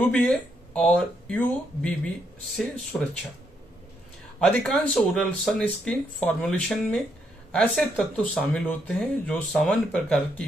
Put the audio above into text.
UVA और UVB से सुरक्षा। अधिकांश oral sunscreen formulation में ऐसे तत्व शामिल होते हैं जो सामान्य प्रकार की।